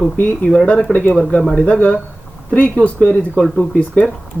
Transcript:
P. ಇವೆರಡರ ಕಡೆಗೆ ವರ್ಗ ಮಾಡಿದಾಗ 3 q square is equal to p square.